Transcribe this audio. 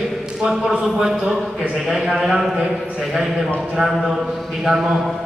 Pues por supuesto que sigáis adelante, sigáis demostrando, digamos,